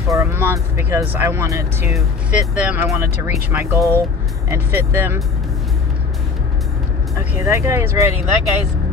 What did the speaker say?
For a month because I wanted to fit them. I wanted to reach my goal and fit them. Okay, that guy is ready. That guy's